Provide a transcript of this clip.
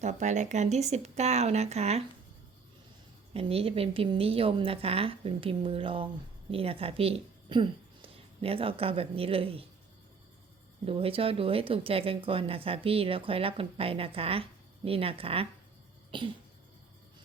ต่อไปรายการที่ 19 นะคะ อันนี้จะเป็นพิมพ์นิยมนะคะ เป็นพิมพ์มือรองนี่นะคะพี่ เนื้อเก่าๆแบบนี้เลย ดูให้ชอบดูให้ถูกใจกันก่อนนะคะ พี่แล้วค่อยรับกันไปนะคะ นี่นะคะ